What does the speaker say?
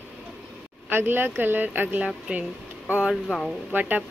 अगला कलर, अगला प्रिंट और wow, what a.